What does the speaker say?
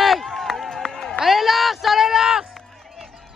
Allez Lars, allez Lars.